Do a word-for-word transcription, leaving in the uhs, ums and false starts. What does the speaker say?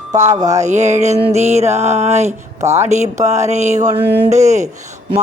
பாவாய் எழுந்திராய் பாடிப்பறை கொண்டு.